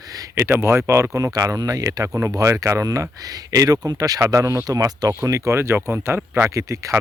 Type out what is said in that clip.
এটা ভয় পাওয়ার কোনো কারণ নাই, এটা কোনো ভয়ের কারণ না। এইরকমটা সাধারণত মাছ তখনই করে যখন তার প্রাকৃতিক খাদ্য।